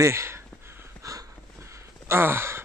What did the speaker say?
Ni. Ah.